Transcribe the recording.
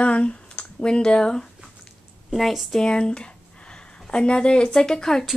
Window, nightstand, another, it's like a cartoon.